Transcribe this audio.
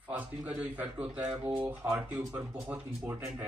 Fasting का जो effect होता है वो हार्ट के ऊपर बहुत इंपॉर्टेंट है।